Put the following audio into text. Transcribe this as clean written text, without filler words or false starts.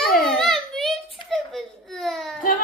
Ben büyük çizebildim. Tamam.